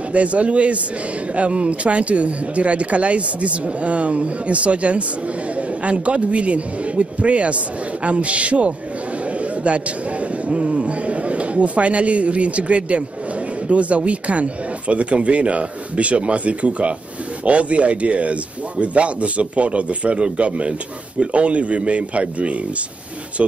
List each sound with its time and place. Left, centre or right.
0.1 s speech: right
9.4 s a sound: right
10.5 s speech: right